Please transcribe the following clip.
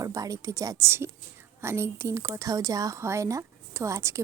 বাড়িতে যাচ্ছি। অনেক দিন কোথাও যাওয়া হয় না, তো আজকে।